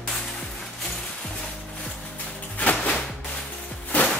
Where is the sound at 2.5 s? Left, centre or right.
Left.